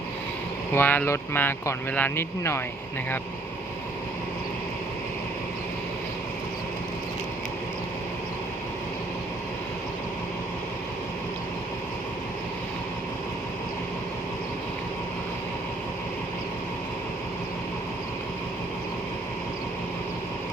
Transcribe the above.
ว่ารถมาก่อนเวลานิดหน่อยนะครับ